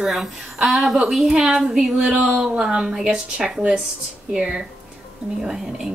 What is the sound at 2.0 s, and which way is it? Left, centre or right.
Speech, right.